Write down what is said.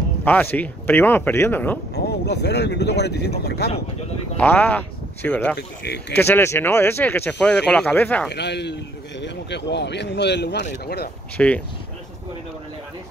Ah, sí, pero íbamos perdiendo, ¿no? No, 1-0 en el minuto 45 marcamos. Ah, sí, ¿verdad? Que se lesionó ese, que se fue con la cabeza. Era el que decíamos que jugaba bien, uno del Humane, ¿te acuerdas? Sí.